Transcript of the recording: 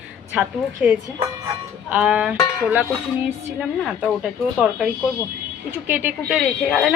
ছাতুও খেয়েছে। আর ছোলা কচু নিয়ে এসেছিলাম না, তো ওটাকেও তরকারি করব। কিছু কেটে কুটে রেখে গেলে না।